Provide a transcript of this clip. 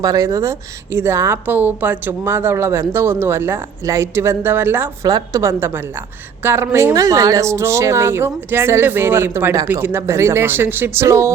പറയുന്നത് ഇത് ആപ്പ ഊപ്പ ചുമ്മാതുള്ള ബന്ധമൊന്നുമല്ല, light ബന്ധമല്ല, flirt ബന്ധമല്ല. കർമ്മയും നിങ്ങൾ നല്ല പാഠവും ക്ഷമയും സ്ട്രോങ് ആകും, രണ്ടുപേരെയും പഠിപ്പിക്കുന്ന റിലേഷൻഷിപ്പ്. സ്ലോ.